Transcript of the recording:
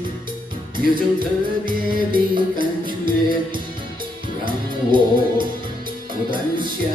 有种特别的感觉，让我不断想。